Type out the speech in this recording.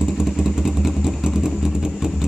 (no speech)